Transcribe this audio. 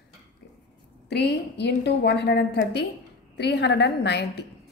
3 into 130, 390.